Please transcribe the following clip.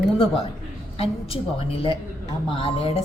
3 പവൻ, 5 പവനിൽ ആ മാലയുടെ.